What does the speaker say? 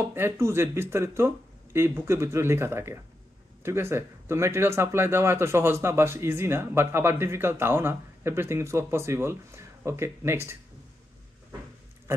A to Z বিস্তারিত এই বুকের ভিতরে লেখা থাকে, ঠিক আছে? তো মেটেরিয়াল সাপ্লাই দেওয়া এত সহজ না বা ইজি না, বাট আবার ডিফিকাল্ট তাও না। Everything is possible. Okay, next.